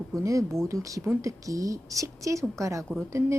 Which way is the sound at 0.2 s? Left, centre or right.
Right.